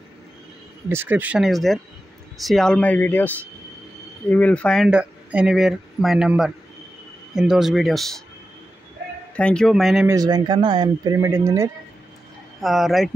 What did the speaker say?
Description is there. See all my videos. You will find anywhere my number in those videos. Thank you. My name is Venkanna. I am pyramid engineer. Right.